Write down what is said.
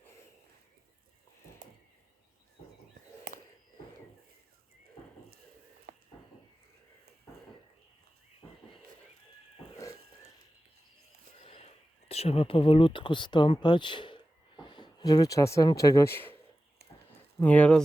Trzeba powolutku stąpać, żeby czasem czegoś nie.